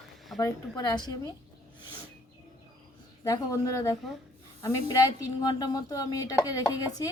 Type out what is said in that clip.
আবার একটু পরে আসি আমি। দেখো বন্ধুরা, দেখো আমি প্রায় 3 ঘন্টা মতো আমি এটাকে রেখে গেছি।